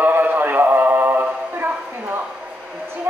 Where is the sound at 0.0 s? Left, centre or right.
Right.